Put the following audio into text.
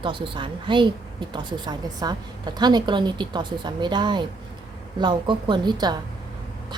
ต่อสื่อสารให้ติดต่อสื่อสารกันซะ แต่ถ้าในกรณีติดต่อสื่อสารไม่ได้ เราก็ควรที่จะ